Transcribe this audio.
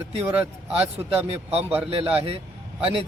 धर्तीवरच आजसुद्धा मी form भरलेला आहे आणि.